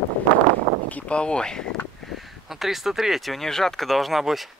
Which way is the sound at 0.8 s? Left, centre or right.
Centre.